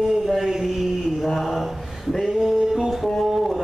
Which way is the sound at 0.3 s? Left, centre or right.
Centre.